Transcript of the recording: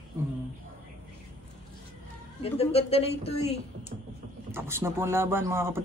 Ganda-ganda na ito eh. Tapos na po ang laban, mga kapatid.